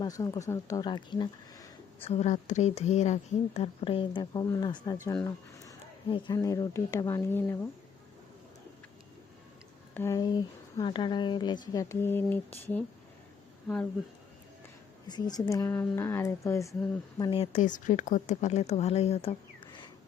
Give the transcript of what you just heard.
বাসন কোসন তো রাখি না, সব রাত্রেই ধুয়ে রাখি। তারপরে দেখো নাস্তার জন্য এখানে রুটিটা বানিয়ে নেব, তাই আটাটা লেচি কাটিয়ে নিচ্ছি। আর বেশি কিছু দেখালাম না। আর এত স্পিড করতে পারলে তো ভালোই হতো।